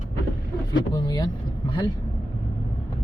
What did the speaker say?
Sipon mo yan, mahal.